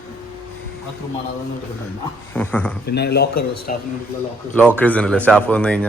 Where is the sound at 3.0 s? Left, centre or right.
Left.